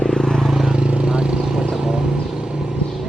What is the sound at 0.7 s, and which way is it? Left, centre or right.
Vehicle, right.